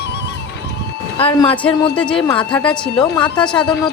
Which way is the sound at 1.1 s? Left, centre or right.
Centre.